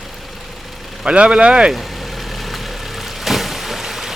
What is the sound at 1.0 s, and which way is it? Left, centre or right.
Speech, right.